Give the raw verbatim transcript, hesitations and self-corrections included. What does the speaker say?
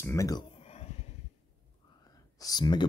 Smiggle. Smiggle.